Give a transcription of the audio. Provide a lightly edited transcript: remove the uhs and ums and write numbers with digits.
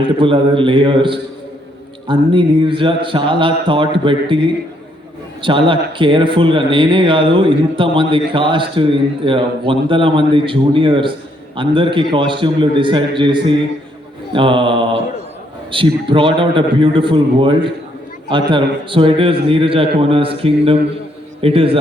Multiple other layers అన్నీ నీరజ చాలా thought పెట్టి, చాలా కేర్ఫుల్గా, నేనే కాదు, ఇంతమంది కాస్ట్, వందల మంది జూనియర్స్, అందరికీ కాస్ట్యూమ్లు డిసైడ్ చేసి she brought out a beautiful world. ఆ తర్వాత, so it is Neeraja Kona's kingdom. It is.